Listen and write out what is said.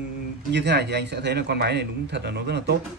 Như thế này thì anh sẽ thấy là con máy này đúng thật là nó rất là tốt.